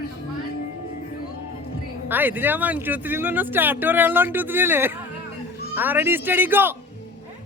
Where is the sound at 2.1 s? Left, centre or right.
Centre.